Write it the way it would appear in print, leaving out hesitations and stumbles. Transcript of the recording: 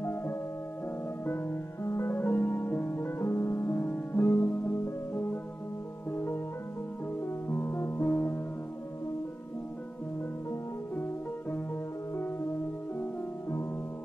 (no speech)